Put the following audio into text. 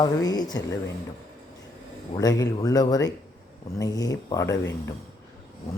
செல்ல வேண்டும். உலகில் உள்ளவரை உன்னையே பாட வேண்டும்.